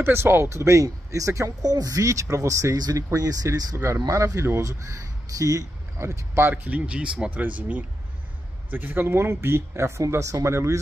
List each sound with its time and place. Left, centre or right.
0.0 s speech: right
1.7 s speech: right
3.7 s speech: right
6.5 s speech: right